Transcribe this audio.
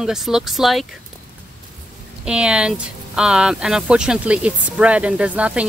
Fungus looks like, and unfortunately it's spread and there's nothing.